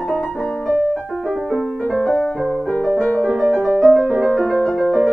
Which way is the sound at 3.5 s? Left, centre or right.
Right.